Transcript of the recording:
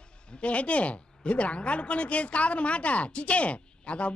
అంటే ఏంటి, ఇది రంగాలు కొనే కేసు కాదనమాట. చిచే.